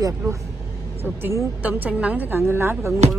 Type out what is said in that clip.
Đẹp luôn. Rồi kính tấm tránh nắng cho cả người lái và cả người.